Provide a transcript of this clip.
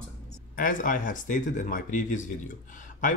As I have stated in my previous video, I